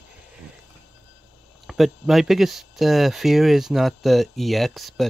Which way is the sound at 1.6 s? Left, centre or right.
Centre.